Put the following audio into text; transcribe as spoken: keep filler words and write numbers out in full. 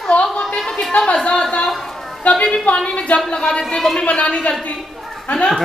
Frog होते तो कितना मजा आता, कभी भी पानी में जंप लगा देते, मम्मी मना नहीं करती, है ना।